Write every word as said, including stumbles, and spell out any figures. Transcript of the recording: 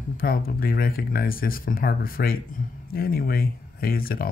You probably recognize this from Harbor Freight. Anyway, I use it all.